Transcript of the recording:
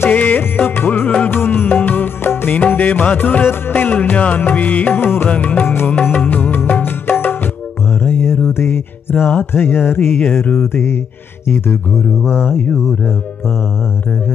ചേർത്ത് പുൽകുന്നു, നിന്റെ മധുരത്തിൽ ഞാൻ വീണുറങ്ങുന്നു. പറയരുതേ രാധയറിയരുതേ, ഇത് ഗുരുവായൂരപ്പാ.